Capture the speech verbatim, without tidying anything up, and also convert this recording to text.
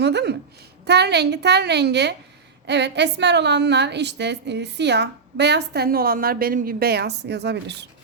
Anladın mı? Ten rengi, ten rengi. Evet, esmer olanlar işte e, siyah, beyaz tenli olanlar benim gibi beyaz yazabilir.